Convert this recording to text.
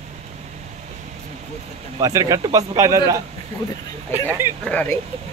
పచ్చడి కట్టు పసుపు కాదరా. ರೆಡಿ.